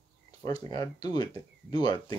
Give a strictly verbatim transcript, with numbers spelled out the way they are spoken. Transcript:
First thing I do it do I think.